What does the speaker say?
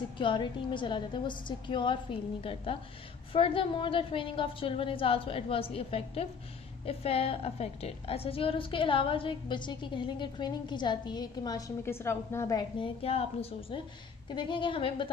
Security में चला जाता है, वो सिक्योर फील नहीं करता। Furthermore, the training of children is also adversely affected. अच्छा जी, और उसके अलावा जो एक बच्चे की कह लेंगे ट्रेनिंग की जाती है कि माशरे में किस तरह उठना बैठना है, क्या आपने सोचना है कि देखें कि हमें बता।